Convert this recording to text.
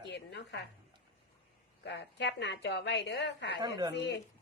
เจนเนาะค่ะ ก็แคปหน้าจอไว้เด้อค่ะ ทั้งเดือน FC